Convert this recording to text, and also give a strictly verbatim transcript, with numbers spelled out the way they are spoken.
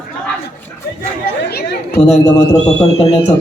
पुन्हा एकदा मात्र पकड करण्याचा.